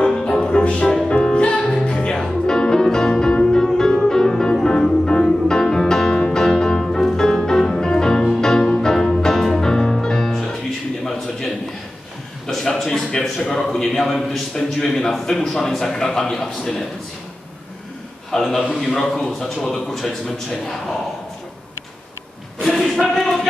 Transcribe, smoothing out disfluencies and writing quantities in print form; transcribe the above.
Obrusie jak kwiat. Że piliśmy niemal codziennie. Doświadczeń z pierwszego roku nie miałem, gdyż spędziłem je na wymuszonej za kratami abstynencji. Ale na drugim roku zaczęło dokuczać zmęczenie. Przecież pewnego dnia